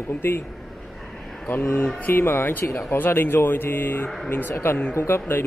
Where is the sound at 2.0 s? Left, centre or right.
Left.